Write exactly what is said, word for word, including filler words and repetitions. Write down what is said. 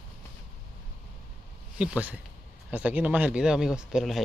Y pues hasta aquí nomás el video, amigos. Espero les haya